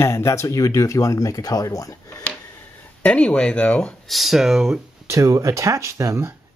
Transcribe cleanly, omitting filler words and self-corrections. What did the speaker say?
And that's what you would do if you wanted to make a colored one. Anyway, though, so to attach them,